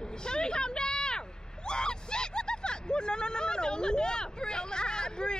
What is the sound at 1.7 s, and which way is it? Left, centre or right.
Vehicle, left.